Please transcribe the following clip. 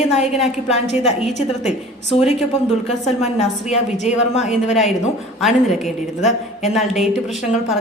നായകനാക്കി പ്ലാൻ ചെയ്ത ഈ ചിത്രത്തിൽ സൂര്യയ്ക്കൊപ്പം ദുൽഖർ സൽമാൻ, നസ്രിയ, വിജയ് വർമ്മ എന്നിവരായിരുന്നു അണിനിരക്കേണ്ടിയിരുന്നത്. എന്നാൽ ഡേറ്റ് പ്രശ്നങ്ങൾ.